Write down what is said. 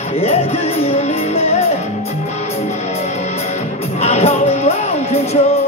Yeah, do you need me? I'm calling ground control.